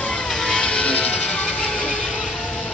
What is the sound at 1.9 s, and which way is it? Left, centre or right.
Vehicle, left.